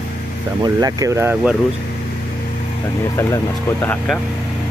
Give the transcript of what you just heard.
Estamos en la quebrada Aguarruz. También están las mascotas acá.